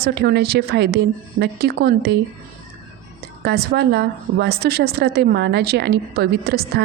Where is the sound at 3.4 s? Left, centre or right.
Right.